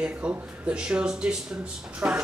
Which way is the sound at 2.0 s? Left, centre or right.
Right.